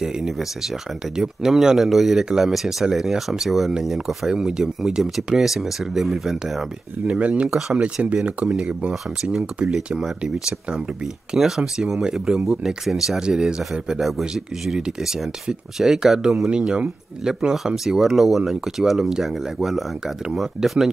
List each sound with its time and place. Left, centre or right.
0.0 s speech: centre
7.1 s speech: right
7.4 s speech: centre
7.7 s speech: right; by 20.9 s centre